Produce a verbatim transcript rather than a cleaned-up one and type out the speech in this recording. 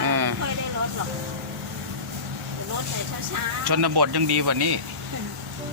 ออ ไม่ค่อยได้รถหรอก รถแต่เช้า ชนบทยังดีกว่านี้